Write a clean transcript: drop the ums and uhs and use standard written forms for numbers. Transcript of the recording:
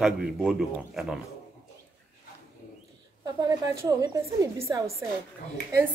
Tagri Bodo ho ɛno no. Papa, mepakyɛw, mepɛ sɛ mebisa wo sɛ.